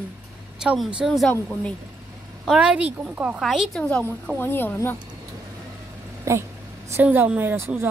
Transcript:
Trồng xương rồng của mình. Ở đây thì cũng có khá ít xương rồng, không có nhiều lắm đâu. Đây, xương rồng này là xương rồng.